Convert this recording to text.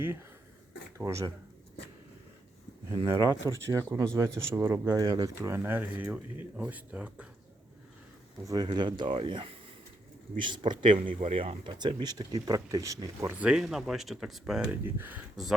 І теж генератор, чи як воно зветься, що виробляє електроенергію. І ось так виглядає. Більш спортивний варіант, а це більш такий практичний. Корзина, бачите, так спереді.